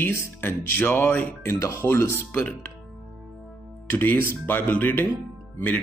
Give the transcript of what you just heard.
Peace and joy in the Holy Spirit. Today's Bible reading,